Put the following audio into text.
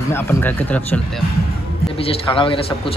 में अपन घर की तरफ चलते हैं। अभी जस्ट खाना वगैरह सब कुछ।